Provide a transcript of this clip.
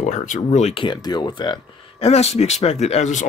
Kilohertz. It really can't deal with that. And that's to be expected, as it's